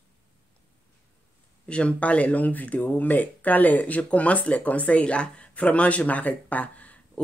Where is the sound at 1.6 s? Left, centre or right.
Left.